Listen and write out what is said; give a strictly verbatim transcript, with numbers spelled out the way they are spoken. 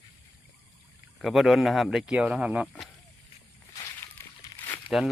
ก็บ่โดนนะครับ ได้เกี่ยวนะครับเนาะ